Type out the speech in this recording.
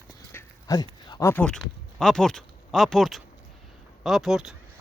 Hadi aport. Aport. Aport. Aport.